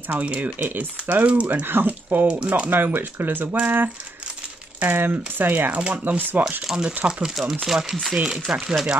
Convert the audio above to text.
Tell you, it is so unhelpful not knowing which colours are where. So yeah, I want them swatched on the top of them so I can see exactly where they are.